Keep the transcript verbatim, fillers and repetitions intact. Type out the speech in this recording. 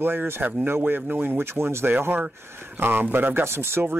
layers, have no way of knowing which ones they are, um, but I've got some silver.